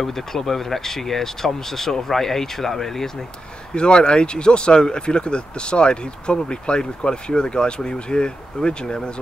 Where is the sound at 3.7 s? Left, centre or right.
Left.